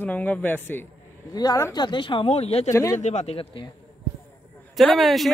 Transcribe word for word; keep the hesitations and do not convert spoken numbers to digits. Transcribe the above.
सुनाऊंगा वैसे। यार, अब चलते हैं, शाम हो रही है, चलते चलें? चलते बातें करते हैं। चले, मैं शेर।